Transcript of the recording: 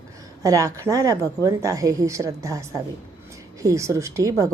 राखणारा भगवंत आहे ही श्रद्धा असावी. ही सृष्टी.